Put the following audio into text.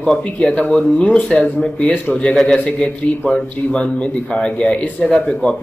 Copy किया था वो न्यू सेल्स में पेस्ट हो जाएगा, जैसे कि 3.31 में दिखाया गया है। इस जगह पे कॉपी।